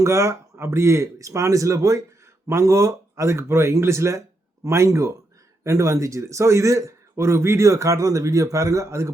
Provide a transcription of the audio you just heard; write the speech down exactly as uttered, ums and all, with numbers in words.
அப்படியே ஸ்பானிஷில் போய் மங்கோ, அதுக்கு அப்புறம் இங்கிலீஷில் மைங்கோ ரெண்டு வந்துச்சு. ஸோ இது ஒரு வீடியோ காட்டுறோம். அந்த வீடியோ பாருங்கள். அதுக்கு.